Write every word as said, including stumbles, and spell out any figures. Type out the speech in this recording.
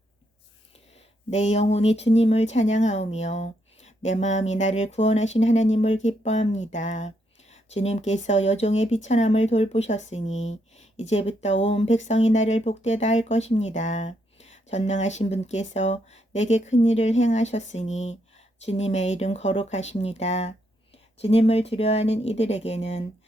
내 영혼이 주님을 찬양하오며 내 마음이 나를 구원하신 하나님을 기뻐합니다. 주님께서 여종의 비천함을 돌보셨으니 이제부터 온 백성이 나를 복되다 할 것입니다. 전능하신 분께서 내게 큰 일을 행하셨으니 주님의 이름 거룩하십니다. 주님을 두려워하는 이들에게는